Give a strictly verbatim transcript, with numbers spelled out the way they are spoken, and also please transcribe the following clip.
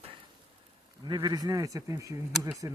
Не вирізняється тим, що він дуже сильно.